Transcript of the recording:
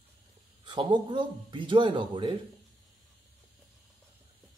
সমগ্র বিজয়নগরের।